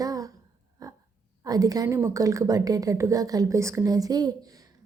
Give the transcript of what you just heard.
అది కానీ ముక్కలకు పట్టేటట్టుగా కలిపేసుకునేసి.